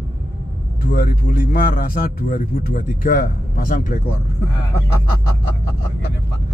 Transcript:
2005 rasa 2023 pasang blekor. Ah, iya. Begini, Pak.